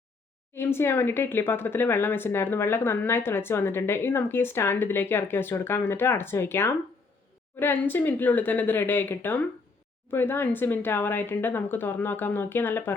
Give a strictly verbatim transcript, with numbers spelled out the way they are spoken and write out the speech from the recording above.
Steam ചെയ്യാൻ വേണ്ടിയിട്ട് ഇഡ്ഡലി പാത്രത്തിൽ വെള്ളം വെച്ചിട്ടുണ്ടായിരുന്നു. വെള്ളമൊക്കെ നന്നായി തിളച്ച് വന്നിട്ടുണ്ട്. ഇനി നമുക്ക് ഈ സ്റ്റാൻഡ് ഇതിലേക്ക് ഇറക്കി വെച്ച് കൊടുക്കാം. എന്നിട്ട് അടച്ച് വയ്ക്കാം. ഒരു അഞ്ച് മിനിറ്റിനുള്ളിൽ തന്നെ ഇത് റെഡി ആയി കിട്ടും. ഇപ്പോൾ ഇത് അഞ്ച് മിനിറ്റ് ആവാറായിട്ടുണ്ട്. നമുക്ക് തുറന്ന് നോക്കാം. നോക്കിയാൽ നല്ല.